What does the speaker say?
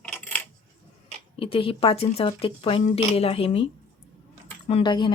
इथे ही 5 इंचावरती एक पॉईंट दिलेला आहे मी मुंडा घेणार.